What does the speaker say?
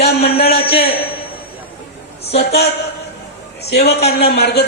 या मंडळाचे सतत सेवकांना मार्गदर्शन.